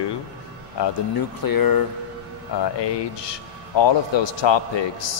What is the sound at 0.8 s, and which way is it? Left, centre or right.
Speech, left.